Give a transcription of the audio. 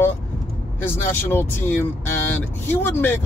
his national team, and he would make